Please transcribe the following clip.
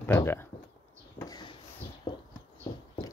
PD.